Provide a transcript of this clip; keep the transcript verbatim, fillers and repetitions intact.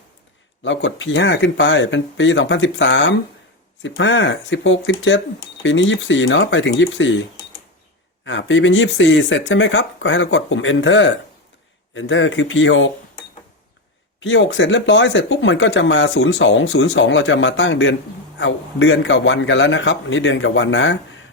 เรากด พี ห้า ขึ้นไปเป็นปี สองพันสิบสาม สิบห้า สิบหก สิบเจ็ด ปีนี้ ยี่สิบสี่ เนาะไปถึง ยี่สิบสี่ อ่าปีเป็น ยี่สิบสี่ เสร็จใช่ไหมครับ ก็ให้เรากดปุ่ม enter enter คือ พี หก พี หก เสร็จเรียบร้อยเสร็จปุ๊บมันก็จะมา ศูนย์สอง ศูนย์สอง เราจะมาตั้งเดือนเอาเดือนกับวันกันแล้วนะครับอันนี้เดือนกับวันนะ